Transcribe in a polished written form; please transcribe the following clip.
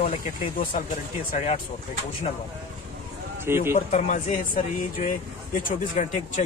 वाला केटली 2 साल गारंटी है, 850 रुपये का ओरिजिनल वाला। ठीक है। ऊपर थर्माजे है सर, ये जो है ये 24 घंटे।